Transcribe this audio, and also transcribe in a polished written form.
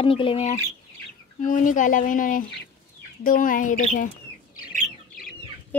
निकले हुए हैं, मुंह निकाला हुआ इन्होंने, दो हैं ये देखें।